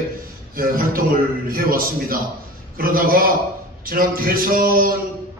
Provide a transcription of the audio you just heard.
활동을 해왔습니다. 그러다가 지난 대선